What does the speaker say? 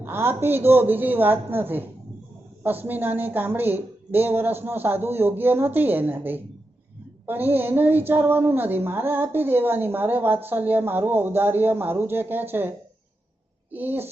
આપી દો, બીજી વાત નથી. પશ્મિનાની કામડી 2 વર્ષનો સાધુ યોગ્ય નથી એને ભાઈ, પણ એ એને વિચારવાનું નથી, મારે આપી દેવાની. મારે વાત્સલ્ય, મારું ઔદાર્ય, મારું જે કહે છે એ.